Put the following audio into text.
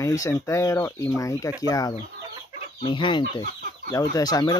Maíz entero y maíz caqueado. Mi gente, ya ustedes saben, miren.